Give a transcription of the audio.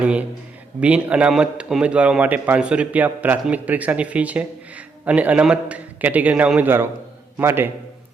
બિન અનામત ઉમેદવારો માટે 500 રૂપિયા પ્રાથમિક પરીક્ષાની ફી છે અને અનામત કેટેગરીના ઉમેદવારો માટે.